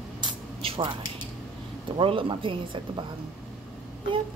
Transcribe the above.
Try to roll up my pants at the bottom. Yep.